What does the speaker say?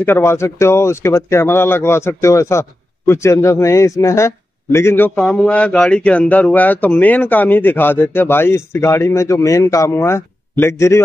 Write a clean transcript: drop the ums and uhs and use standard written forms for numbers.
करवा सकते हो, उसके बाद कैमरा लगवा सकते हो, ऐसा कुछ चेंजेस नहीं इसमें है। लेकिन जो काम हुआ है गाड़ी के अंदर हुआ है, तो मेन काम ही दिखा देते हैं भाई। इस गाड़ी में जो मेन काम हुआ है लग्जरी।